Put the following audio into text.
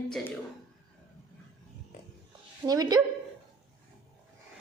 જજો ને બીટુ.